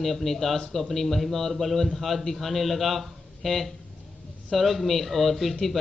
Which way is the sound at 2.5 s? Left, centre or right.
Centre.